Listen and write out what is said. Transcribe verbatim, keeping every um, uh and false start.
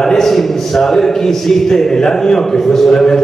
Gané sin saber qué hiciste en el año, que fue solamente.